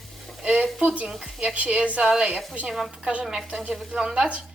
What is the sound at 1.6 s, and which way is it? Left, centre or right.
Speech, right.